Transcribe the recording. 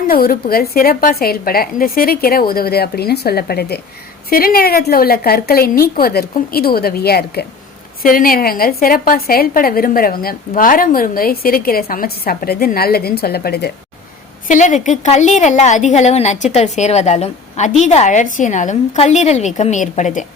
இந்த உறுப்புகள் சிறப்பாக செயல்பட இந்த சிறுகீரை உதவுது அப்படின்னு சொல்லப்படுது. சிறுநீரகத்தில் உள்ள கற்களை நீக்குவதற்கும் இது உதவியா இருக்கு. சிறுநீரகங்கள் சிறப்பாக செயல்பட விரும்புறவங்க வாரம் ஒரு முறை சிறுகீரை சமைச்சு சாப்பிட்றது நல்லதுன்னு சொல்லப்படுது. சிலருக்கு கல்லீரல்ல அதிக அளவு நச்சுக்கள் சேர்வதாலும் அதீத அழற்சியினாலும் கல்லீரல் வீக்கம் ஏற்படுது.